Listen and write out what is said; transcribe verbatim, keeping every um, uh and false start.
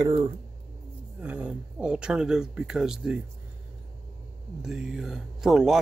Better um, alternative because the the uh, for lots.